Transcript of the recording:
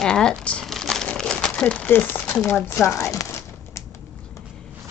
Put this to one side.